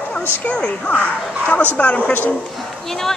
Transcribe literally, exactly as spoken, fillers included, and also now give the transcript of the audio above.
That was scary, huh? Tell us about him, Kristen. You know,